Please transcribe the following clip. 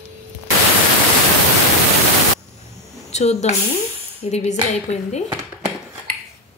చూద్దాము, ఇది విజిల్ అయిపోయింది.